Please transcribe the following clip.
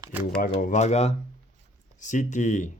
I uwaga, uwaga. City.